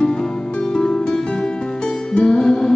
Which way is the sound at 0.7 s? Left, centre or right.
Centre.